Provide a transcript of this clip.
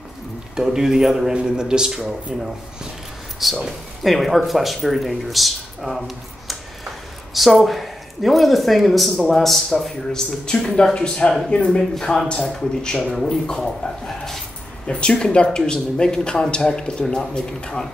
Go do the other end in the distro, you know. So anyway, arc flash is very dangerous. So the only other thing, and this is the last stuff here, is the two conductors have an intermittent contact with each other. What do you call that? You have two conductors and they're making contact, but they're not making contact.